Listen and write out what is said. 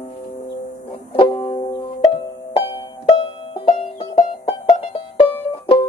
(no speech)